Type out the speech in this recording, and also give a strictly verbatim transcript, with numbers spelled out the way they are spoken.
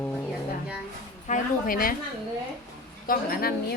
ถ่ายรูปให้แหน่ กล้องอันนั้นมี